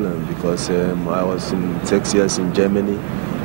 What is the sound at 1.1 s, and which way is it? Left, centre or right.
Speech, centre.